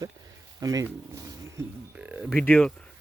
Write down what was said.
আমি ভিডিও।